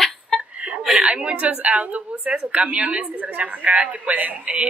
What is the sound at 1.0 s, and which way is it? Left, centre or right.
A woman's voice, right.